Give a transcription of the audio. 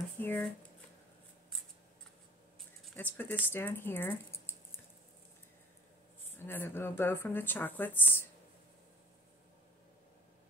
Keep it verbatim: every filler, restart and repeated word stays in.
Here. Let's put this down here. Another little bow from the chocolates.